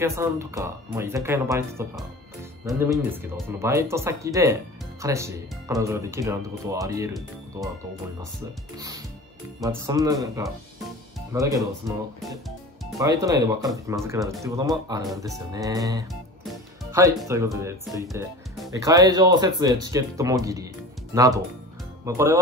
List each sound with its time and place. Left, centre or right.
0.0 s speech: centre
8.7 s speech: centre
11.3 s speech: centre
12.9 s speech: centre